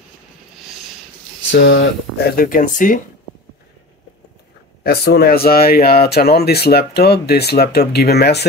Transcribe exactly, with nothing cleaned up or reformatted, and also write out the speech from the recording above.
So as you can see, as soon as I uh, turn on this laptop, this laptop give a message.